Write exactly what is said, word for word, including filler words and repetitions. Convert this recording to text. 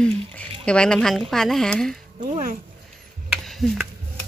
Người bạn đồng hành của Khoa đó hả? Đúng rồi.